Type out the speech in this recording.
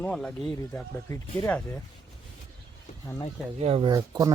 ન લાગે એ રીતે આપણે ફિટ કર્યા છે. આ નાખ્યા છે. હવે કોને.